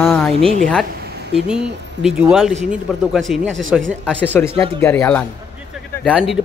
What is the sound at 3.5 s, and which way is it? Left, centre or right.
Speech, right.